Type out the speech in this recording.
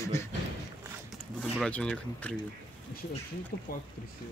Да. Буду брать у них интервью. Что Тупак присел?